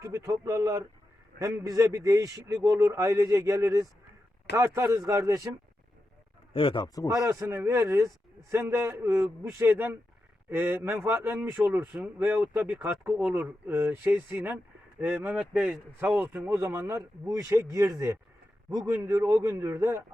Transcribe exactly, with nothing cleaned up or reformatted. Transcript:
Gibi toplarlar. Hem bize bir değişiklik olur. Ailece geliriz. Tartarız kardeşim. Evet abi, konuş. Parasını veririz. Sen de e, bu şeyden e, menfaatlenmiş olursun veyahut da bir katkı olur e, şeysiyle. E, Mehmet Bey sağ olsun o zamanlar bu işe girdi. Bugündür o gündür de.